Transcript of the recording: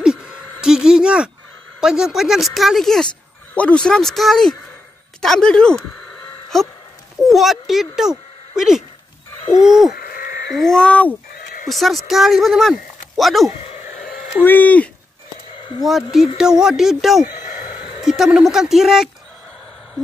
Giginya panjang-panjang sekali guys. Waduh, seram sekali. Kita ambil dulu. Hup. Wadidaw. Widih. Wow. Besar sekali teman-teman. Waduh. Wih. Wadidaw, wadidaw. Kita menemukan T-Rex.